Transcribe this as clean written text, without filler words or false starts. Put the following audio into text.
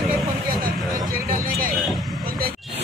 Phone किया था, check डालने का है।